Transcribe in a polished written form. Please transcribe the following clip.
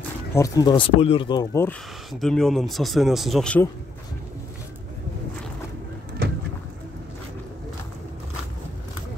Артында спойлер дагы бар. Демионун состояниясы жакшы.